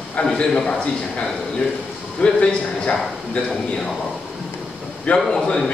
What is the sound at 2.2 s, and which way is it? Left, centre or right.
Speech, centre.